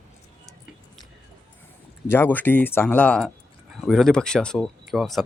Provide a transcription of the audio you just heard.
ज्या गोष्टी चांगला विरोधी पक्ष असो किंवा.